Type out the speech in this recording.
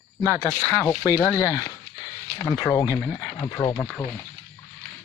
น่าจะ5-6 ปีแล้วเนี่ย มันโพรงเห็นไหมเนี่ยมันโพรงมันโพรง